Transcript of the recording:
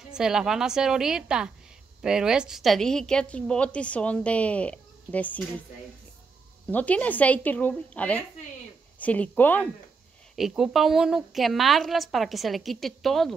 Se las van a hacer ahorita. Pero estos, te dije que estos botes son de silicón. No tiene aceite, Ruby. A ver. Silicón. Y ocupa uno quemarlas para que se le quite todo.